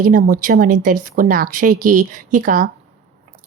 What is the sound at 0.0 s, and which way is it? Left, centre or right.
A woman's voice, right.